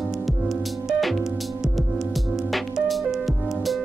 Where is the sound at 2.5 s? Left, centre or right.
Centre.